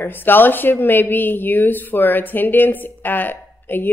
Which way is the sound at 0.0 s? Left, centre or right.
Left.